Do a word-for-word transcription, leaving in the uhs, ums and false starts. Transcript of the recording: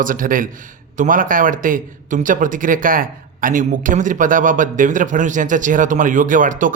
ठरेल. तुम्हाला काय वाटते? तुमच्या प्रतिक्रिया काय? आणि मुख्यमंत्री पदाबाबत देवेंद्र फडणवीस यांचा चेहरा तुम्हाला योग्य वाटतो?